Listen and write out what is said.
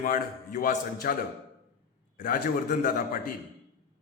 निर्माण युवा संचालक राजवर्धन दादा पाटील.